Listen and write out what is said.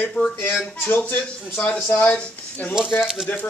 Paper and tilt it from side to side and look at the different.